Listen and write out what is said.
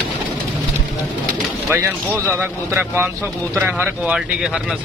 भाईजान बहुत ज़्यादा कबूतर है, 500 कबूतर है, हर क्वालिटी के, हर नस्ल।